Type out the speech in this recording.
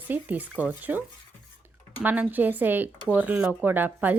తీసుకోవచ్చు. మనం చేసే కూరల్లో కూడా 10